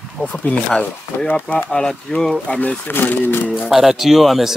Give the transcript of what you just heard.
Kwa ufupi ni hayo. Kwa hiyo hapa RTO amesema nini? RTO amesema.